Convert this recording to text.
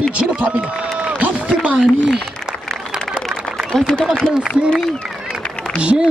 Pedindo, família. Afe Maria. Vai ser uma canseira, hein? Jesus.